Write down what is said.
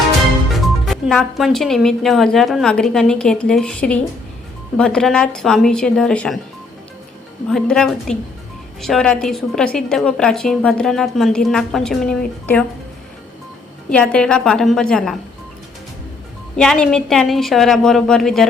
नागपंचमीनिमित्त हजारो नागरिकांनी घेतले श्री भद्रनाथ स्वामीचे दर्शन. भद्रावती शहरातील सुप्रसिद्ध व प्राचीन भद्रनाथ मंदिर नागपंचमीनिमित्त यात्रेला प्रारंभ झाला. या निमित्ताने शहराबरोबर विदर्भ.